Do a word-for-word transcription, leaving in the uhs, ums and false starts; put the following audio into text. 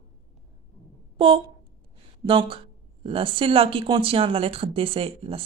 Pot. Donc, la syllabe qui contient la lettre D, c'est la.